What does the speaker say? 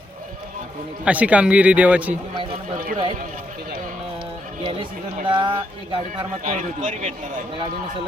अशी कामगिरी देवाची. मैदान भरपूर आहेत, पण गेल्या सीझनला एक गाडी फार्मात पळत होती, त्या गाडीनं सलग.